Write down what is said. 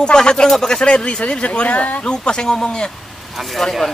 Lupa saya tuh nggak pakai seledri, seledri bisa keluarin nggak? Lupa saya ngomongnya. Ambil aja.